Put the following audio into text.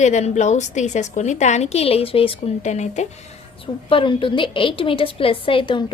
ఏదైనా బ్లౌజ్ తీసేసుకొని దానికి లేస్ వేసుకుంటేనైతే సూపర్ ఉంటుంది. 8 మీటర్స్ ప్లస్ అయితే ఉంటుంది.